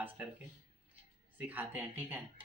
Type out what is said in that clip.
खास करके सिखाते हैं, ठीक है।